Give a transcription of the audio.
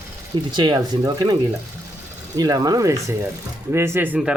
ఇది చేయాల్సింది. ఓకేనా? ఇలా ఇలా మనం వేసేయాలి. వేసేసిన తర్వాత.